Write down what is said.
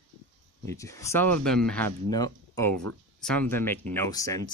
Some of them have no over. Some of them make no sense.